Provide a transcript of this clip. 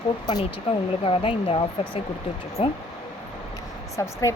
Support பண்ணிகிட்ருக்கேன். உங்களுக்காக தான் இந்த ஆஃபர்ஸே கொடுத்துட்ருக்கோம். சப்ஸ்கிரைப்.